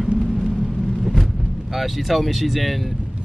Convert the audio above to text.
She told me she's in